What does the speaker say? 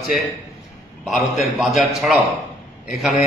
ভারতের বাজার ছাড়াও এখানে।